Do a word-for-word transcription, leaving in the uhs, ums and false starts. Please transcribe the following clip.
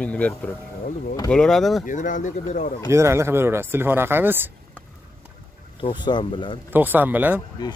Mingni berib turib. Bo'ldi, bo'ldi. Bo'laveradimi? Generalniy qilib beraveraman. Generalni qilib beraverasiz. Telefon raqamingiz? To'qson bilan. To'qson bilan.